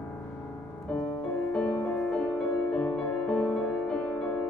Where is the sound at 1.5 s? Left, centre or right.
Centre.